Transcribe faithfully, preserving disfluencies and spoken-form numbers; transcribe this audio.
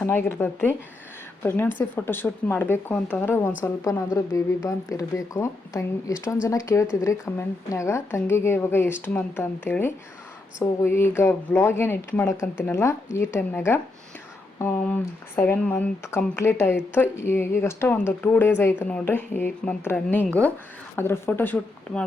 ಚೆನ್ನಾಗಿರ್ತೈತಿ. Pregnancy photoshoot ಮಾಡಬೇಕು ಅಂತಂದ್ರೆ ಒಂದು ಸ್ವಲ್ಪನಾದರೂ ಬೇಬಿ ಬಂಪ್ ಇರಬೇಕು. ತಂಗಿ ಎಷ್ಟೊಂದು ಜನ ಕೇಳ್ತಿದ್ರಿ ಕಮೆಂಟ್ನ್ಯಾಗ, ತಂಗಿಗೆ ಇವಾಗ ಎಷ್ಟು ಮಂತ್ ಅಂತೇಳಿ. ಸೊ ಈಗ ವ್ಲಾಗ್ ಏನು ಎಡಿಟ್ ಮಾಡಕ್ಕಂತೀನಲ್ಲ, ಈ ಟೈಮ್ನಾಗ seven month complete ಆಯಿತು. ಈಗಷ್ಟೇ ಒಂದು ಟೂ ಡೇಸ್ ಆಯಿತು ನೋಡಿರಿ eight month running. ಅದರ ಫೋಟೋಶೂಟ್.